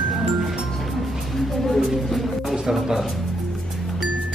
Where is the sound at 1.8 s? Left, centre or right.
Centre.